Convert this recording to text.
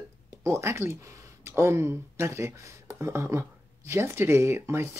Well, actually, not today. Yesterday, my